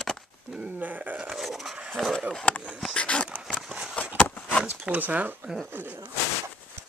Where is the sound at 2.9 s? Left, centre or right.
Centre.